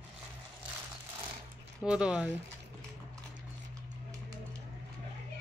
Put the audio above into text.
वो तो आ गया।